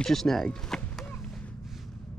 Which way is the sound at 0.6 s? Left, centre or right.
Centre.